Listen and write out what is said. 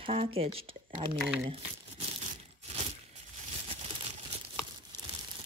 Packaged, I mean.